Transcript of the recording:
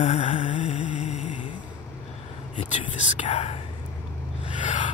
Into the sky.